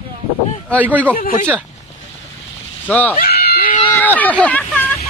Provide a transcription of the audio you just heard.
あ、行こう行こう、こっちや。さあ。